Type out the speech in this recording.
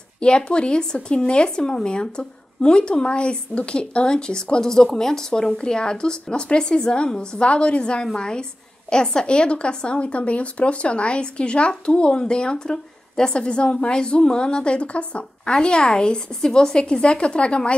E é por isso que nesse momento, muito mais do que antes, quando os documentos foram criados, nós precisamos valorizar mais essa educação e também os profissionais que já atuam dentro dessa visão mais humana da educação. Aliás, se você quiser que eu traga mais